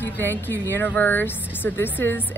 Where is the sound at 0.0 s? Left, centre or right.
Left.